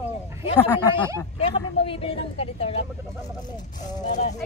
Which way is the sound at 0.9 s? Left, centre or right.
Centre.